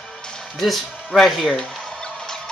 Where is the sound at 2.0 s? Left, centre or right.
Left.